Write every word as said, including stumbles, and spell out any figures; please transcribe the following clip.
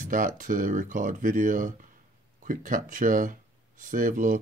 Start to record video, quick capture, save local.